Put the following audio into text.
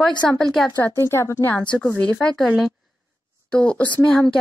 for example कि आप चाहते हैं कि आप अपने आंसर को वेरीफाई कर लें, तो उसमें हम क्या